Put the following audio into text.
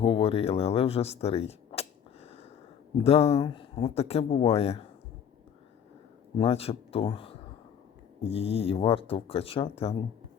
Говорили, але вже старий. Да, от таке буває. Начебто її і варто вкачати, а ну.